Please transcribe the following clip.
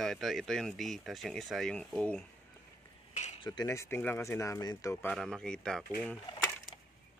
Ito yung D, tapos yung isa yung O. So tinesting lang kasi namin ito para makita kung